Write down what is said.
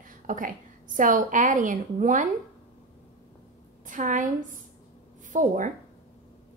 Okay, so add in 1 times 4.